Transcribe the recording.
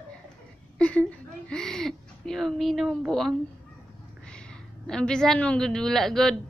Di maminaw ang buang. Ambisan mong gudula god.